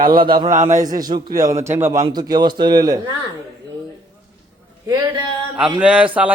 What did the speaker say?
আল্লাহ আপনার আনাইছে শুক্রিয়া। ঠেংরা বাংতো কি অবস্থা হইলে? না, আপনি চালাই।